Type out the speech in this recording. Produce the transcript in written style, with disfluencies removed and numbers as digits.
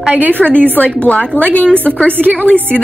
I gave her these like black leggings. Of course, you can't really see